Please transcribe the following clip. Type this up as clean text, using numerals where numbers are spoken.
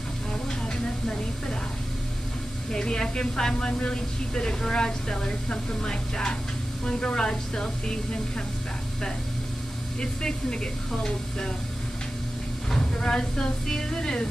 I will have enough money for that. Maybe I can find one really cheap at a garage sale or something like that when garage sale season comes back. But it's fixing to get cold, so garage sale season is